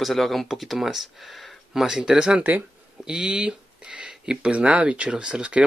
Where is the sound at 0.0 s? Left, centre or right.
Centre.